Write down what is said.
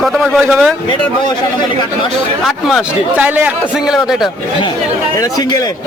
কত মাস বয়স হবে? এটার বয়স আনুমানিক 8 মাস। 8 মাস। চাইলে একটা সিঙ্গেল কত এটা? হ্যাঁ, এটা সিঙ্গেলে।